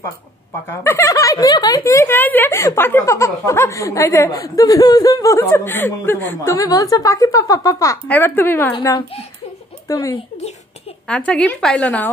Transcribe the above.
পাকা। পাখি পাপা, এই যে তুমি বলছো পাখি পাপা পাপা, এবার তুমি মা না তুমি। আচ্ছা গিফট পাইলো না।